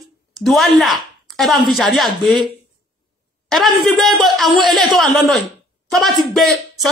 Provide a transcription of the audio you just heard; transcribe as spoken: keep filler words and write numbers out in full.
Duala, ẹ bá mi fi Ṣàríà gbé, ẹ bá mi fi gbé àwọn eléyìí tó wà London yìí. Tó bá ti gbé.